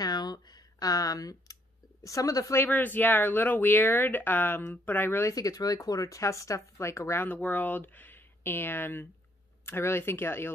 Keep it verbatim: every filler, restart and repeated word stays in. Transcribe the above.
Um, some of the flavors, yeah, are a little weird, um, but I really think it's really cool to test stuff like around the world, and I really think you'll